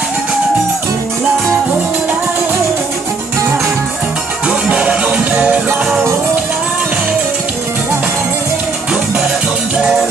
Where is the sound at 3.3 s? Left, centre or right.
Right.